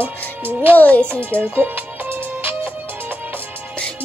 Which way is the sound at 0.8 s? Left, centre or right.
Left.